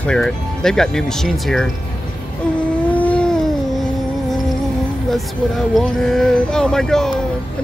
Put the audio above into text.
Clear it. They've got new machines here. Ooh, that's what I wanted. Oh my God.